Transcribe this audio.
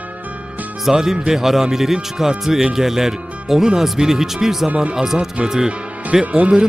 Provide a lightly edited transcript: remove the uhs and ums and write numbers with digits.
Zalim ve haramilerin çıkarttığı engeller onun azmini hiçbir zaman azaltmadı ve onların